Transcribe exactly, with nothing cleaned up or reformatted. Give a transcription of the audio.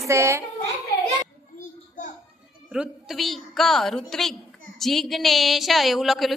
છે ઋત્વિક, ઋત્વિક જિગ્નેશ એવું લખેલું.